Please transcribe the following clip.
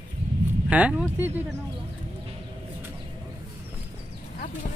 হ্যাঁ।